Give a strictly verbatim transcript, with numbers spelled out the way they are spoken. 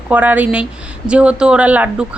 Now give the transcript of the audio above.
করারই নেই, যেহেতু ওরা লাড্ডু।